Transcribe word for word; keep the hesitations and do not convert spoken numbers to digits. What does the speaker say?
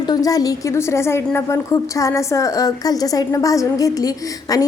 पलटून झाली की दुसऱ्या साईडनं पण खूप छान असं खालच्या साईडनं भाजून घेतली आणि.